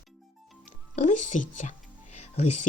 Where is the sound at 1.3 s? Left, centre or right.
Left.